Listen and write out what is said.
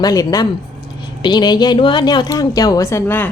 มาเล่นนำ เป็นจั่งใดยายนวลแนวทางเจ้าว่าซั่นว่า